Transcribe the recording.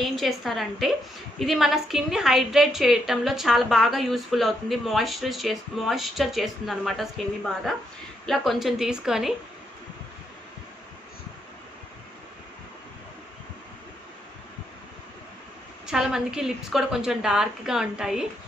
ఏం చేస్తారంటే ఇది మన స్కిన్ని హైడ్రేట్ చేయటంలో చాలా బాగా యూస్ఫుల్ అవుతుంది. మాయిశ్చర్ చేస్తుంది అనమాట స్కిన్ని బాగా. ఇలా కొంచెం తీసుకొని చాలా మందికి లిప్స్ కూడా కొంచెం డార్క్గా ఉంటాయి.